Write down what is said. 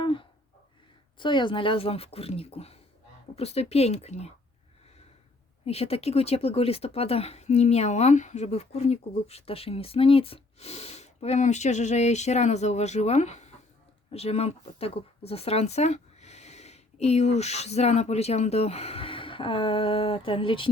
Co ja znalazłam w kurniku? Po prostu pięknie. Ja się takiego ciepłego listopada nie miałam, żeby w kurniku był ptaszyniec. No nic. Powiem wam szczerze, że ja jeszcze rano zauważyłam, że mam tego zasranca. I już z rana poleciałam do ten.